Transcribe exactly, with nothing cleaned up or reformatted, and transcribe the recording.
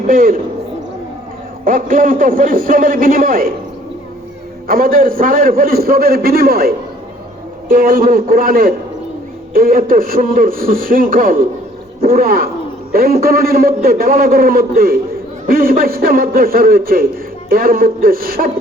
সাহেবের অক্লান্ত পরিশ্রমের বিনিময়, আমাদের স্যারের পরিশ্রমের বিনিময় এই এলমুল কোরআনের এই এত সুন্দর সুশৃঙ্খল পুরা ব্যাংক কলোনির মধ্যে, বেলানগরের মধ্যে বিশ বাইশটা মাদ্রাসা রয়েছে, এর মধ্যে সব।